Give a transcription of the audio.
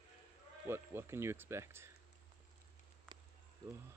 What can you expect? Oh.